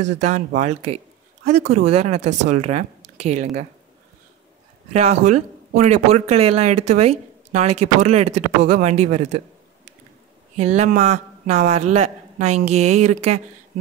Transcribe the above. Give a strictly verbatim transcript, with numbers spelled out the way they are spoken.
தான் வாழ்க்கை. அதுக்கு ஒரு உதாரணத்தை சொல்கிறேன், கேளுங்க. ராகுல், உன்னுடைய பொருட்களை எல்லாம் எடுத்து வை, நாளைக்கு பொருளை எடுத்துகிட்டு போக வண்டி வருது. இல்லைம்மா, நான் வரல, நான் இங்கேயே இருக்கேன்.